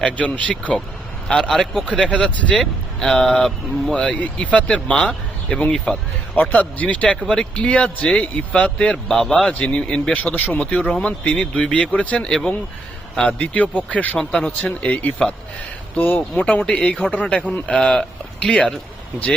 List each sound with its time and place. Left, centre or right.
0.0 s speech: centre
3.9 s speech: centre
5.7 s speech: centre
6.3 s speech: left
14.2 s speech: centre